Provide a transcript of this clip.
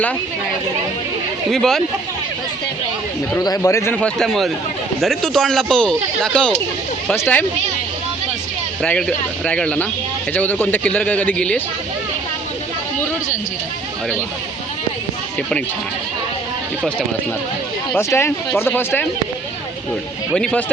तुम्ही पण मित्रांनो, हे बरेच जण फर्स्ट टाइम. जरी तू तोंड लपव, दाखव. फर्स्ट टाइम रायगडला ना? ह्याच्या अगोदर कोणत्या किल्ल्यावर कधी गेलीस? मुरुड जंजिरा. अरे वा, ते पण एक छान आहे. ती फर्स्ट टाइम असणार. First time, for the first time, good. वहिनी, फर्स्ट.